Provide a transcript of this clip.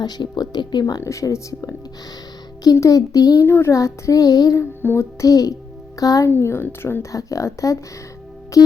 আসে প্রত্যেকটি মানুষের জীবনে। কিন্তু এই দিন ও রাত্রের মধ্যেই কার নিয়ন্ত্রণ থাকে, অর্থাৎ?